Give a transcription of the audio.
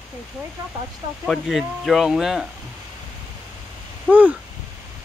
Pob ntseg zoo thiab.